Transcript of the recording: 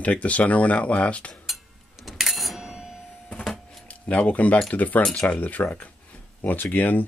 Take the center one out last. Now we'll come back to the front side of the truck. Once again,